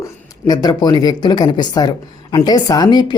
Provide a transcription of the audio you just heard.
నిద్రపోని వ్యక్తులు కనిపిస్తారు. అంటే సామీప్య.